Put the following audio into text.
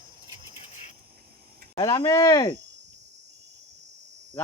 Ramesh.